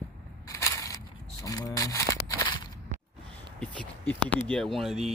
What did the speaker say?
Somewhere. If you could get one of these.